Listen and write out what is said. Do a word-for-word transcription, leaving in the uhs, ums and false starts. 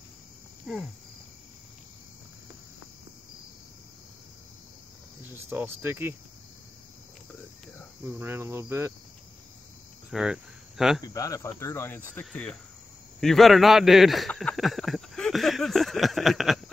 Mm. It's just all sticky. A little bit, yeah. Moving around a little bit. All right. Huh? Be bad if I threw it on you, it'd stick to you. You better not, dude. It'd stick to you.